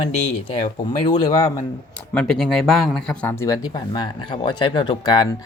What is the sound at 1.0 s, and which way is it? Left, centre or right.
Speech, centre.